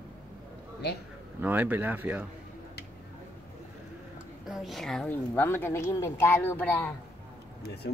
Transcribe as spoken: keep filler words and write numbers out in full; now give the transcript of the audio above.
¿Eh? No hay pelada, fiado. No, hija, uy, vamos a tener que inventar algo para...